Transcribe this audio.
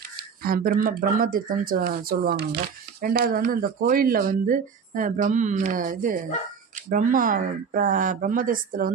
பிரம்ம தீர்த்தம்னு சொல்லுவாங்கங்க. ரெண்டாவது வந்து இந்த கோயிலில் வந்து இது பிரம்ம தீர்த்தத்தில் வந்து.